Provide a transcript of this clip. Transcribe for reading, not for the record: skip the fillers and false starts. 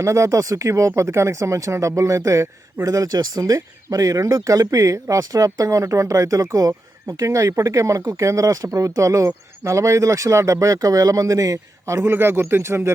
అన్నదాత సుఖీభవ పథకానికి సంబంధించిన డబ్బులను అయితే విడుదల చేస్తుంది. మరి రెండు కలిపి రాష్ట్ర వ్యాప్తంగా ఉన్నటువంటి రైతులకు, ముఖ్యంగా ఇప్పటికే మనకు కేంద్ర రాష్ట్ర ప్రభుత్వాలు 45,71,000 మందిని అర్హులుగా గుర్తించడం జరిగింది.